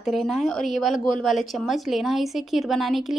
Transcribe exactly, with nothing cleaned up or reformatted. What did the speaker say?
रहना है। और ये वाला गोल वाला चम्मच लेना है इसे खीर बनाने के लिए।